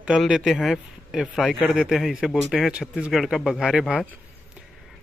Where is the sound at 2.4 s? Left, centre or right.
Centre.